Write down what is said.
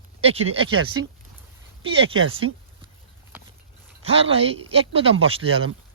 Ekini ekersin, bir ekersin. Tarlayı ekmeden başlayalım.